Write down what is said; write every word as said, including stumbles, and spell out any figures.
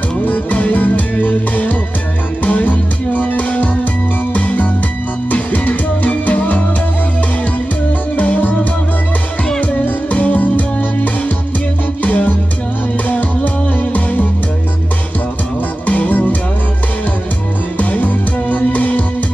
Đôi tay kia kéo cày thay cha. Vì không có đất miền nước đó cho đến hôm nay, những chàng trai đang lái máy cày và bao cô gái sẽ ngồi máy cây.